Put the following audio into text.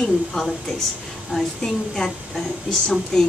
Politics. I think that is something.